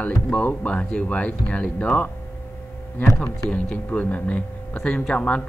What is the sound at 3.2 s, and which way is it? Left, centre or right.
Speech, left.